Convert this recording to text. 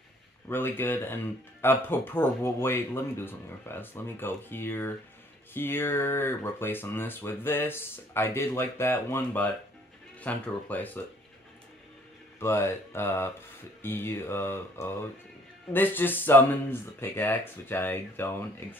Really good, and wait, let me do something real fast. Let me go here, here, replacing this with this. I did like that one, but it's time to replace it. But, E, O, this just summons the pickaxe, which I don't.